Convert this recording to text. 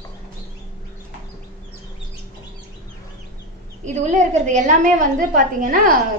இது உள்ள இருக்கிறது எல்லாமே வந்து பாத்தீங்கன்னா